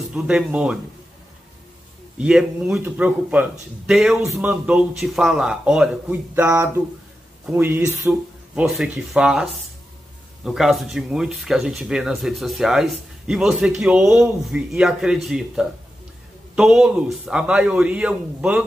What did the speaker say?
Do demônio. E é muito preocupante. Deus mandou te falar. Olha, cuidado com isso, você que faz, no caso de muitos que a gente vê nas redes sociais, e você que ouve e acredita. Tolos, a maioria um bando.